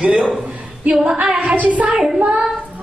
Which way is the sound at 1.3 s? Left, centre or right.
Right.